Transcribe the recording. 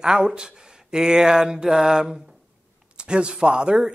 out, and his father